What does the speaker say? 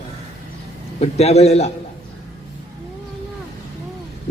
पण त्यावेळेला.